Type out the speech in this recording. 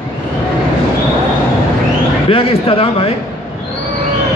Vean esta dama, ¿eh?